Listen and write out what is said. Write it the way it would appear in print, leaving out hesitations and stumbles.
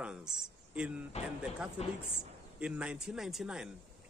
And the Catholics in 1999.